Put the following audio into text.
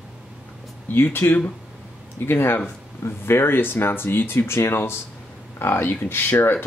YouTube, you can have various amounts of YouTube channels. You can share it to